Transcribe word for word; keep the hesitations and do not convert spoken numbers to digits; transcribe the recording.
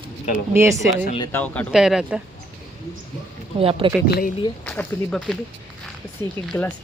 ચલો. બે છે. વાસણ લેતા આવો કાઢવા. ઉતાર્યા હતા. હવે આપણે કંઈક લઈ લઈએ, તપેલી બપેલી, પછી એક એક ગ્લાસ.